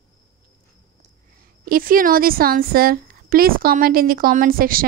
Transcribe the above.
If you know this answer, please comment in the comment section.